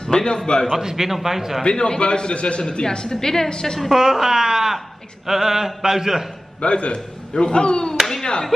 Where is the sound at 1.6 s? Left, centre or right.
Left.